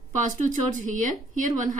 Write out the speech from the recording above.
Positive charge here, here one.